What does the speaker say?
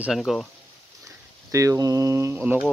Pinsan ko. Ito yung ano ko.